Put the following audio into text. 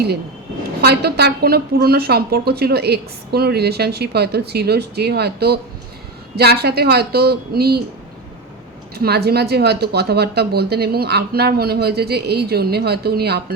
হয়তো তার কোনো পুরনো সম্পর্ক ছিল, এক্স কোনো রিলেশনশিপ হয়তো ছিল, যে হয়তো যার সাথে হয়তো উনি মাঝে মাঝে হয়তো কথাবার্তা বলতেন এবং আপনার মনে হয়েছে যে এই জন্যে হয়তো উনি আপনার।